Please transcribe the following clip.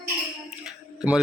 તમારી.